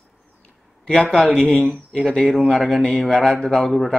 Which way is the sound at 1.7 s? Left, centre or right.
Centre.